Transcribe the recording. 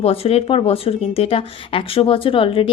বছরের পর বছর কিন্তু এটা 100 বছর অলরেডি।